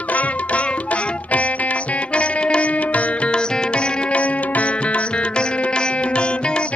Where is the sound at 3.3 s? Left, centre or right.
Left.